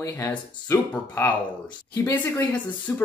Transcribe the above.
Has superpowers. He basically has a super